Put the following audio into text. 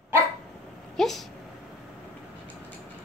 よし。